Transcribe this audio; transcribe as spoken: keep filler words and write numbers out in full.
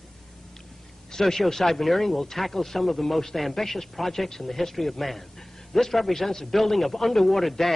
Socio-cyberneering will tackle some of the most ambitious projects in the history of man. This represents the building of underwater dams.